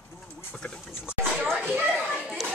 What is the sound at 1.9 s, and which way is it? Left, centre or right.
Children playing, centre.